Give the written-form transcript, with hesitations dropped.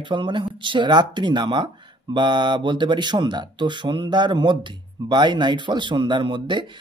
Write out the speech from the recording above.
মানে হচ্ছে রাত্রি নামা বা বলতে পারি সন্ধ্যা। তো সন্ধ্যার মধ্যে, বাই নাইটফল সন্ধ্যার মধ্যে।